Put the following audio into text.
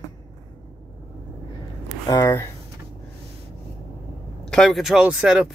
Our climate control setup.